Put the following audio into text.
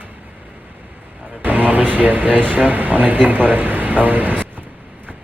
আর এখন মালয়েশিয়াতে এসে অনেকদিন পরে খাওয়া হইতেছে।